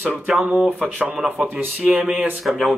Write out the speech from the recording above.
Salutiamo, facciamo una foto insieme, scambiamo.